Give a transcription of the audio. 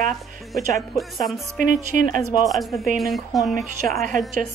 Wrap, which I put some spinach in as well as the bean and corn mixture I had just